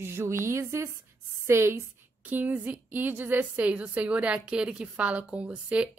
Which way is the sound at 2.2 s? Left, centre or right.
Right.